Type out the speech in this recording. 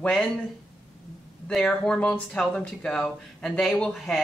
When their hormones tell them to go, and they will head.